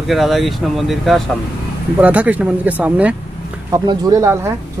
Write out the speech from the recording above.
राधा कृष्ण मंदिर का सामने, राधा कृष्ण मंदिर के सामने अपना झूलेलाल है।